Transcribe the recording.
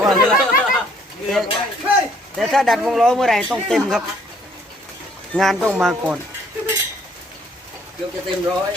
แต่ถ้าดัดวงล้อเมื่อไหร่ต้องเต็มครับ งานต้องมาก่อน เกือบจะเต็มร้อย